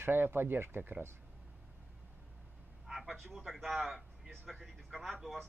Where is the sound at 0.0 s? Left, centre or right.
Right.